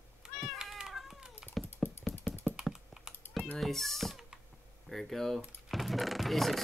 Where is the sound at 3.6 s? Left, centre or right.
Centre.